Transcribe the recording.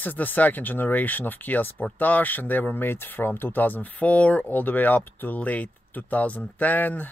This is the second generation of Kia Sportage, and they were made from 2004 all the way up to late 2010.